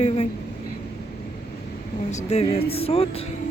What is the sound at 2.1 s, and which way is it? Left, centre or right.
Speech, left.